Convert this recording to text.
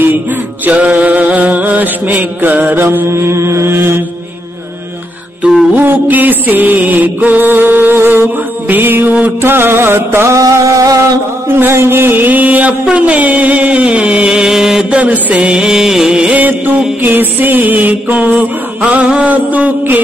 चश्मे करम। तू किसी को भी उठाता नहीं अपने दर से, तू किसी को, हाँ तू।